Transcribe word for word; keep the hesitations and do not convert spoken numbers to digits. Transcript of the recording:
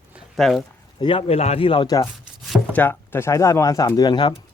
แต่ระยะเวลาที่เราจะ จะจะใช้ได้ประมาณ สาม เดือนครับ